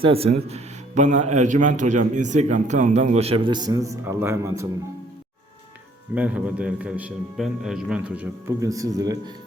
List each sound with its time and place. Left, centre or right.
0.0 s speech: right
6.1 s a man's voice: centre